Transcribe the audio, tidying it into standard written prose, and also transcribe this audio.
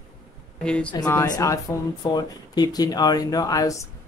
Here's my iPhone 4 15 R in the iOS.